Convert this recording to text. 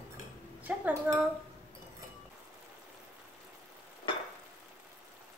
Rất là ngon.